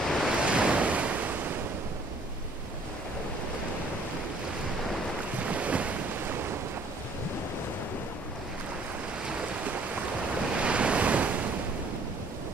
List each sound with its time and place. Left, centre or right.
0.0 s waves: centre
0.4 s waves: centre
5.4 s waves: centre
10.5 s waves: centre